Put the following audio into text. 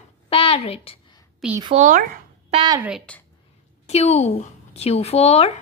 parrot. P for parrot. Q, Q for